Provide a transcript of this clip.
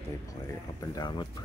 They play up and down with